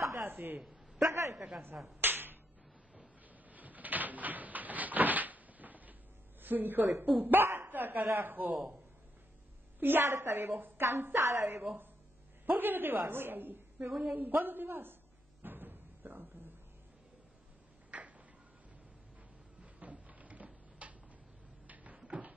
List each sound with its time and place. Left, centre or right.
0.3 s a woman's voice: right
0.6 s a man's voice: centre
2.0 s a sound: right
3.4 s door: right
6.4 s a woman's voice: right
7.6 s speech: right
9.8 s a woman's voice: right
12.4 s a woman's voice: right
13.8 s a woman's voice: centre
14.1 s a woman's voice: right
15.4 s a sound: right
17.9 s a sound: right
19.6 s a sound: right
21.6 s cupboard open or close: right